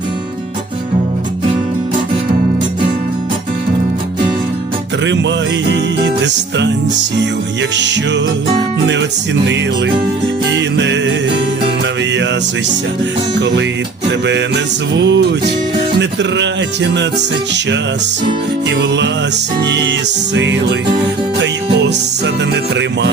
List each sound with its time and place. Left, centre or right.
7.8 s music: right
10.5 s music: right
14.3 s music: right
18.8 s music: right